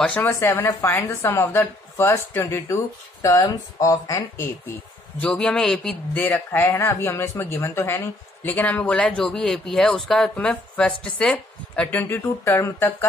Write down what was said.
Question number 7 है, find the sum of the first 22 terms of an AP। जो भी हमें एपी दे रखा है ना, अभी हमने इसमें गिवन तो है नहीं, लेकिन हमें बोला है जो भी एपी है उसका तुम्हें फर्स्ट से 22 टर्म तक का।